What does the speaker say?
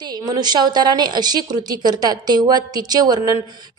ते मनुष्यावताराने अशी कृती करतात तेव्हा तिचे वर्णन.